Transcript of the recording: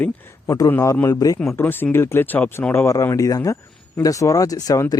மற்றும் normal break மற்றும் single clutch ஆப்ஷனோட வர்ற வண்டி தாங்க இந்த ஸ்வராஜ் 7.